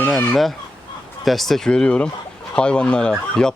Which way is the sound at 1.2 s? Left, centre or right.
Centre.